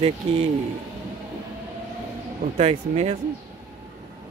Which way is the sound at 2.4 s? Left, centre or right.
Right.